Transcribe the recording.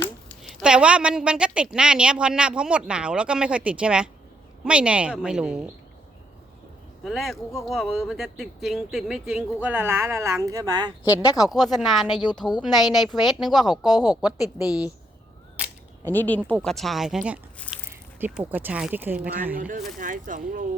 แต่ว่ามันก็ติดหน้าเนี้ยเพราะหมดหนาวแล้วก็ไม่ค่อยติดใช่ไหมไม่แน่ไม่รู้ ตอนแรกกูก็ว่าเออมันจะติดจริง ติดไม่จริงกูก็ละล้าละลังใช่ไหม เห็นแต่เขาโฆษณาใน YouTube ในเฟซนึกว่าเขาโกหกว่าติดดี อันนี้ดินปลูกกระชายนะเนี่ย ที่ปลูกกระชายที่เคยมาถ่ายนะ ออเดอร์กระชาย2 โล